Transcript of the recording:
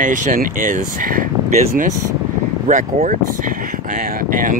Is business records and